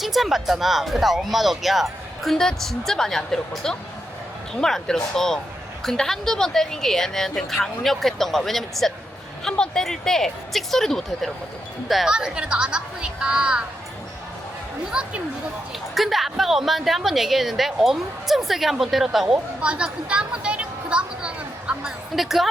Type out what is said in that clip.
칭찬받잖아. 그 다 엄마 덕이야. 근데 진짜 많이 안 때렸거든? 정말 안 때렸어. 근데 한두 번 때린 게 얘네한테는 강력했던 거야. 왜냐면 진짜 한 번 때릴 때 찍소리도 못하게 때렸거든. 근데 아빠는 그래도 안 아프니까 무섭긴 무섭지. 근데 아빠가 엄마한테 한 번 얘기했는데 엄청 세게 한 번 때렸다고? 맞아. 그때 한 번 때리고 그 다음부터는 안 맞았어. 근데 그 한